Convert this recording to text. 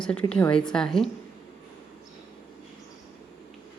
ठेवायचं आहे.